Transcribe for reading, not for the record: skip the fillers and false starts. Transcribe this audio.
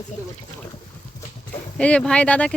এই যে ভাই দাদাকে।